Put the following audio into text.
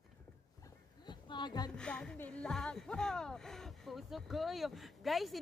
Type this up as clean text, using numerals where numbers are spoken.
Magandang dilag ko. Puso ko yung... Guys,